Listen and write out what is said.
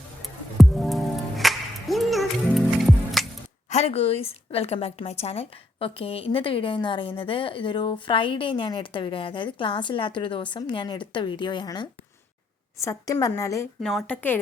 Hello guys, welcome back to my channel. Okay, ഇന്നത്തെ video എന്ന് പറയുന്നത് ഇതൊരു ഫ്രൈഡേ ഞാൻ എടുത്ത വീഡിയോ, അതായത് ക്ലാസ് ഇല്ലാത്തൊരു ദിവസം ഞാൻ എടുത്ത വീഡിയോയാണ്. സത്യം പറഞ്ഞാൽ നോട്ടൊക്കെ.